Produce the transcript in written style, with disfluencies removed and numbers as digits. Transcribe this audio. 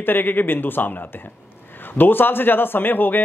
तरीके के बिंदु सामने आते हैं। 2 साल से ज़्यादा समय हो गए।